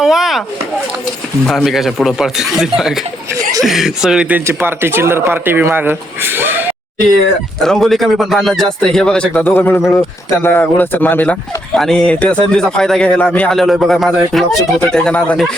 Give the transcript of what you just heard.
वा मामी कशा पुढं पडते माग, सगळी त्यांची पार्टी, चिल्लर पार्टी बी माग. रंगोली कमी पण बांधणं जास्त आहे. हे बघा शकता, दोघं मिळून मिळून त्यांना गोळसतात मामीला आणि त्या संधीचा फायदा घ्यायला मी आलेलो आहे. बघा, माझा एक ब्लॉग शूट होतो त्याच्या नादाने.